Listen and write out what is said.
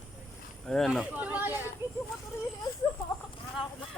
Ayan o. Lumalamig kasi motor.